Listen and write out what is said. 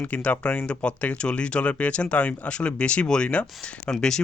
কিন্তু আপনারা কিন্তু প্রত্যেকে $40 পেয়েছেন। তো আমি আসলে বেশি বলি না, কারণ বেশি।